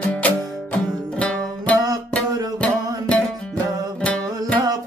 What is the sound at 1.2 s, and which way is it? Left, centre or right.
Music, centre.